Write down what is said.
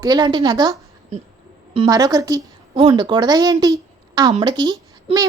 ఒకేలాంటి నగ మరొకరికి ఉండకూడదా ఏంటి? ఆ అమ్మడికి.